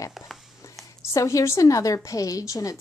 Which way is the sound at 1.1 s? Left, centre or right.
Left.